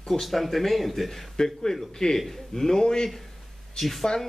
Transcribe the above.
Costantemente per quello che noi ci fanno.